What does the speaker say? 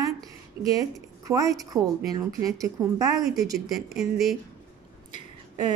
Get quite cold، من الممكن أن تكون باردة جدا in the.